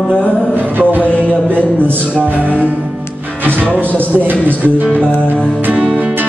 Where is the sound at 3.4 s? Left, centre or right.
Right.